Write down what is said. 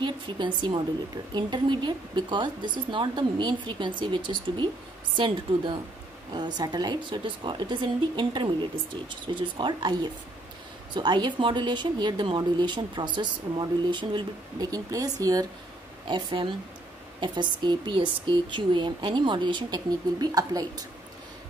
Frequency modulator. Intermediate because this is not the main frequency which is to be sent to the satellite, so it is in the intermediate stage, which is called IF. So IF modulation, here the modulation process, modulation will be taking place here. FM, FSK, PSK, QAM, any modulation technique will be applied.